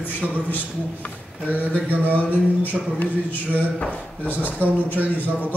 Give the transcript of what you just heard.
W środowisku regionalnym. Muszę powiedzieć, że ze strony uczelni zawodowych.